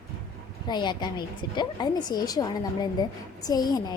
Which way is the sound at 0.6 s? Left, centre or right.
Centre.